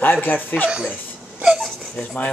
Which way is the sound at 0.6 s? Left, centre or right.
Centre.